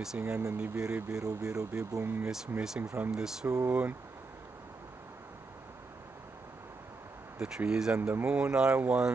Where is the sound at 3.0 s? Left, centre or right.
Right.